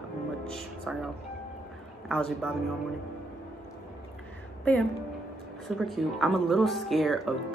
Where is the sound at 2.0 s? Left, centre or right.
Centre.